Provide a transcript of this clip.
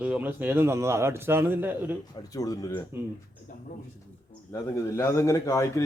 നമ്മളെ സ്നേഹം തന്നതാണ്. അത് അടിച്ചതാണ് ഇതിന്റെ ഒരു അടിച്ചു കൊടുത്തിട്ടുണ്ടല്ലേ? ഇല്ലാതെ ഇങ്ങനെ കായ്ക്കൽ.